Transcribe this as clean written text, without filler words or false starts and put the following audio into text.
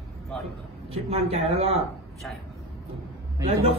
รอดอยู่ครับ คิดมั่นใจแล้วรอด ใช่ครับ แล้วยก